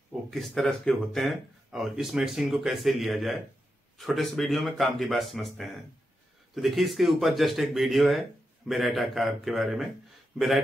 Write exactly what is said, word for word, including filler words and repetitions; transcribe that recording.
वो किस तरह के होते हैं और इस मेडिसिन को कैसे लिया जाए, छोटे से वीडियो में काम की बात समझते हैं। तो देखिए, इसके ऊपर जस्ट एक वीडियो है बेराइटा कार्ब के बारे में। बेराइटा।